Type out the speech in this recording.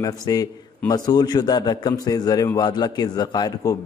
से मौसूल शुदा रकम से ज़र मुबादला के ज़ख़ायर को।